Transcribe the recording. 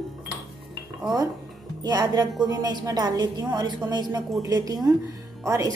और ये अदरक को भी मैं इसमें डाल लेती हूँ और इसको मैं इसमें कूट लेती हूँ। और इस